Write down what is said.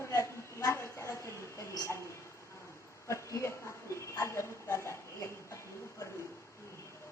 महाराज चला चली चली खाली पट्टी एक हाथ में, आगे मुक्का जाके एक अपने ऊपर में।